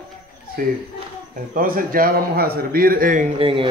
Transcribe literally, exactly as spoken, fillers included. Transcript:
Sí. Entonces ya vamos a servir en, en